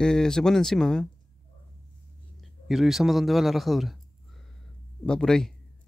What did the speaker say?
Se pone encima, ¿eh? Y revisamos dónde va la rajadura. Va por ahí.